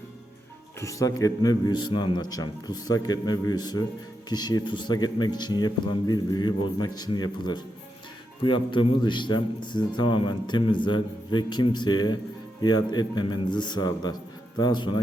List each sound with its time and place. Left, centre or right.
0.8 s a man's voice: centre